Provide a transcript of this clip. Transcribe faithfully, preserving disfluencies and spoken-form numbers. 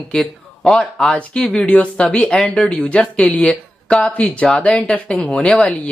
अंकित और आज की वीडियो सभी एंड्रॉइड यूजर्स के लिए काफी ज्यादा इंटरेस्टिंग होने वाली है।